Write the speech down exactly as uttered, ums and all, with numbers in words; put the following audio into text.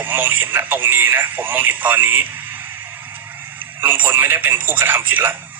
ผมมองเห็นนะตรงนี้นะ ผมมองเห็นตอนนี้ ลุงพลไม่ได้เป็นผู้กระทำผิดละ